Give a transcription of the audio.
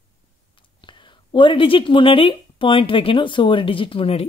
ஒரு டிஜிட் முன்னாடி பாயிண்ட் வைக்கணும். ஸோ ஒரு டிஜிட் முன்னாடி.